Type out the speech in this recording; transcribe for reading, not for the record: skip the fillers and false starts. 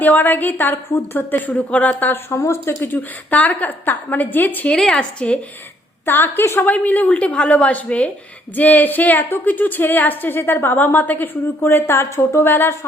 দেওয়ার আগেই তার খুঁত ধরতে শুরু করা, তার সমস্ত কিছু, মানে যে ছেড়ে আসছে তাকে সবাই মিলে উল্টে ভালোবাসবে যে সে এত কিছু ছেড়ে আসছে, সে তার বাবা মা থেকে শুরু করে তার ছোটোবেলার।